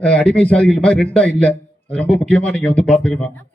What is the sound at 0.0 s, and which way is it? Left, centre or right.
A man's voice, centre.